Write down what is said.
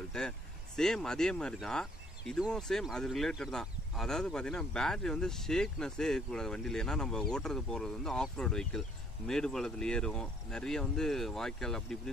சொல்லிட்டு சேம் அதே மாதிரி தான் இதுவும், சேம் அது ரிலேட்டட் தான். அதாவது பார்த்தீங்கன்னா பேட்டரி வந்து ஷேக்னஸே இருக்கக்கூடாது வண்டியில். ஏன்னா நம்ம ஓட்டுறது போகிறது வந்து of road vehicle, மேடு பள்ளத்தில் ஏறும், நிறைய வந்து வாய்க்கால் அப்படி இப்படின்னு.